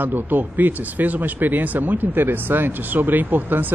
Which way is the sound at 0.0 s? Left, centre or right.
Right.